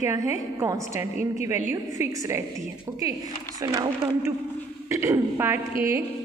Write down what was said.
क्या है? कांस्टेंट, इनकी वैल्यू फिक्स रहती है। Okay, so now come to part A.